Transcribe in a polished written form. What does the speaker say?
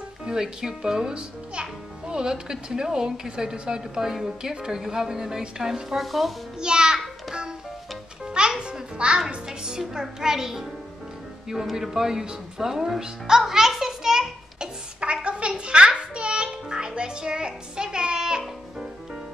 You like cute bows? Yeah. Oh, that's good to know in case I decide to buy you a gift. Are you having a nice time, Sparkle? Yeah, buy me some flowers. They're super pretty. You want me to buy you some flowers? Oh, hi, sister. It's Sparkle Fantastic. I was your favorite.